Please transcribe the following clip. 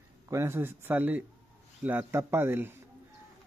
Con eso sale la tapa del